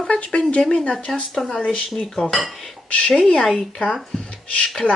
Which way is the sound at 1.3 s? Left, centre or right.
Centre.